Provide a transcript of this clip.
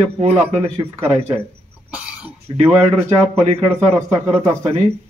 Pole आपल्याला shift करायचे आहेत. डिवायडरच्या पलीकडचा रस्ता करत असताना.